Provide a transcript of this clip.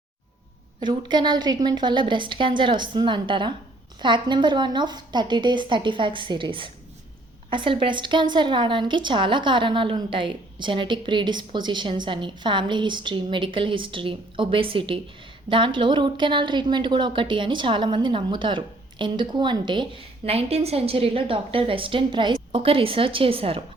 Root canal treatment వల్ల breast cancer వస్తుందంటారా? Fact number 1 of 30 days 30 facts series. అసలు breast cancer రావడానికి చాలా కారణాలు ఉంటాయి. జెనెటిక్ ప్రీడిస్పోజిషన్స్ అని, family history, medical history, obesity. దాంట్లో root canal treatment కూడా ఒకటి అని చాలామంది నమ్ముతారు. ఎందుకు అంటే 19th సెంచరీలో doctor western price ఒక రీసెర్చ్ చేశారు.